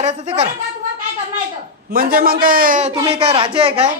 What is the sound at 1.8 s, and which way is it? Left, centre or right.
A woman's voice, right.